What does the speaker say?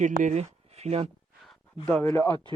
Kirleri filan da öyle atıyor.